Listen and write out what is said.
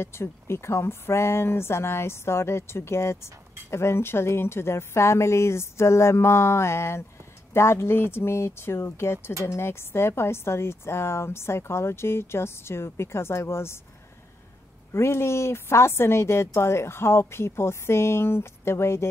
To become friends, and I started to get eventually into their family's dilemma, and that led me to get to the next step. I studied psychology because I was really fascinated by how people think, the way.